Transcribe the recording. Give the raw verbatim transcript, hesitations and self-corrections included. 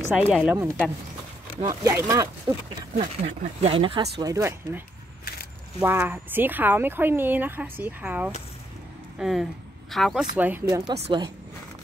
ไซส์ใหญ่แล้วเหมือนกัน เงาะใหญ่มากอึบหนักหนักหนักหนักใหญ่นะคะ สวยด้วยเห็นไหม ว่าสีขาวไม่ค่อยมีนะคะ สีขาว อ่าขาวก็สวยเหลืองก็สวย